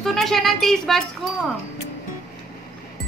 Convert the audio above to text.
Gusto na siya ng taste buds ko.